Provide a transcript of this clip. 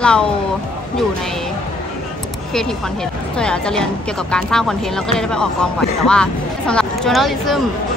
เราอยู่ใน Creative Content ส่วนใหญ่เราจะเรียนเกี่ยวกับการสร้างคอนเทนต์เราก็เลยได้ไปออกกองบ่อยแต่ว่าสำหรับ journalism.